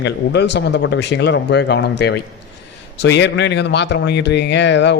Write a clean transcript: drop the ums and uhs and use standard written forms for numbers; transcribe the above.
உடல் சம்மந்தப்பட்ட விஷயங்களில் ரொம்பவே கவனம் தேவை. ஸோ ஏற்கனவே நீங்கள் வந்து மாத்திரை முழுங்கிட்டு இருக்கீங்க, ஏதாவது.